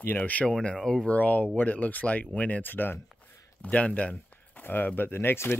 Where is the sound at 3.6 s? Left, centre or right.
Left.